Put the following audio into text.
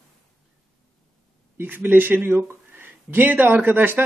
X bileşeni yok. G de arkadaşlar.